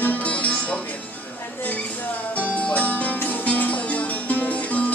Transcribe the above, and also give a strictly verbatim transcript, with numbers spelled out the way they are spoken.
Slow dance to them. And then uh But.